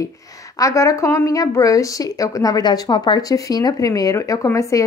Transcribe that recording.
Agora, com a minha brush, na verdade, com a parte fina primeiro, eu comecei a